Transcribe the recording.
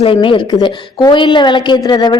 இருக்குது. கோயிலில் விளக்கேற்றுறதை விட.